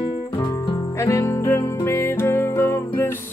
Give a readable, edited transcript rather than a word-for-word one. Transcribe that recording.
And in the middle of the